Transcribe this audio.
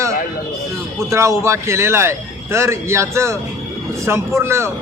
पुतळा उभा केलेला आहे. तर याचं संपूर्ण.